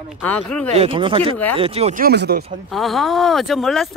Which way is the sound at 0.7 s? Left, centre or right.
Right.